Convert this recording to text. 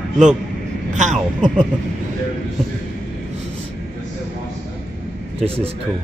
Look, cow. This is cool.